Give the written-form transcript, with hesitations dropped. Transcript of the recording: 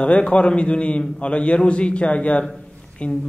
کار رو می‌دونیم. حالا یه روزی که اگر این.